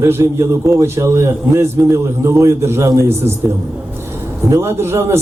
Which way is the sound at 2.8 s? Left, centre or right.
Right.